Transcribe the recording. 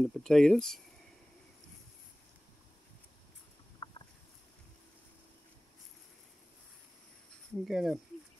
The potatoes. We got a